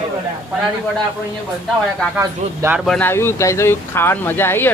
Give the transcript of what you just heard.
ફરારી વડા આપણે અહીંયા બનતા હોય. કાકા જોરદાર બનાવ્યું ગાઈસ, ખાવાની મજા આવી.